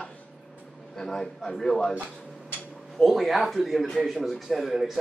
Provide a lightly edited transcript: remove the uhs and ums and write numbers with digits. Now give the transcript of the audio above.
And I realized only after the invitation was extended and accepted.